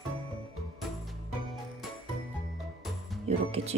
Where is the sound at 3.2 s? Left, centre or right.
Right.